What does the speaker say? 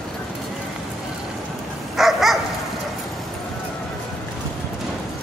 (no speech)